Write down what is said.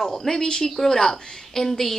Maybe she grew up in the